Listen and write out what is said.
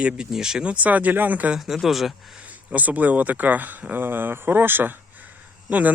Є бідніший. Ну, ця ділянка не дуже особливо така хороша. Ну, не.